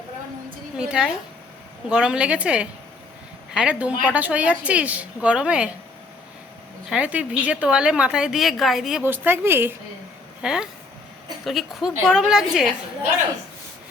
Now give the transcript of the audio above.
মিঠাই, গরম লেগেছে? হ্যাঁ রে, দুম পটাশ হয়ে যাচ্ছিস গরমে। হ্যাঁ রে, তুই ভিজে তোয়ালে মাথায় দিয়ে গায়ে দিয়ে বসে থাকবি? হ্যাঁ, তোর কি খুব গরম লাগছে?